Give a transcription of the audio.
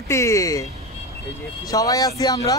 সবাই আছি আমরা।